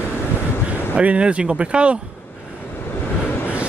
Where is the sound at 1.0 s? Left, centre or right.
Centre.